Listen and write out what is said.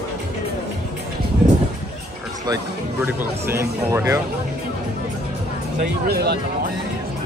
It's like beautiful scene over here. So you really like the line?